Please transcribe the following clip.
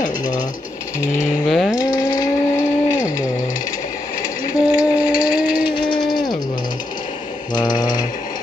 Bama, Bama, Bama, Ma.